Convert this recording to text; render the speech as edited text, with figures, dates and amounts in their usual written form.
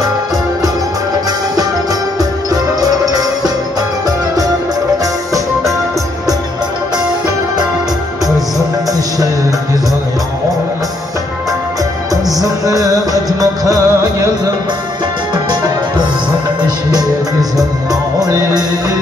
Kızım işi güzel yavrum, kızımni aytmoqqa keldim. Kızım işi güzel yavrum.